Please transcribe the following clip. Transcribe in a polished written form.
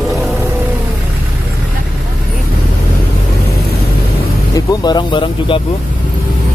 Ibu borong-borong juga, Bu?